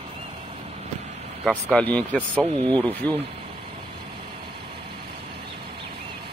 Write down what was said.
Cascalhinha aqui é só o ouro, viu?